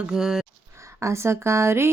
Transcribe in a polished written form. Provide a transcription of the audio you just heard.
घर. असा कारी.